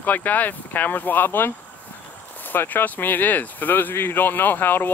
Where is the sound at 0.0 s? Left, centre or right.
Left.